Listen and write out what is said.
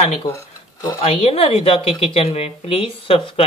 खाने को। तो आइए ना रिदा के किचन में, प्लीज़ सब्सक्राइब।